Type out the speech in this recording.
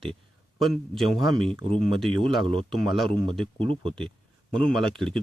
पण जेव्हा मी रूममध्ये येऊ लागलो, तर मला रूममध्ये कुलूप होते, म्हणून मला खिडकी.